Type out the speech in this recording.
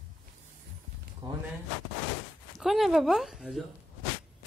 कौन है? कौन है बाबा? आ जाओ।